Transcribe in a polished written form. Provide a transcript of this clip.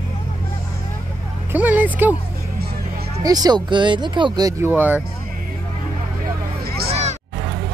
Come on, let's go. You're so good. Look how good you are.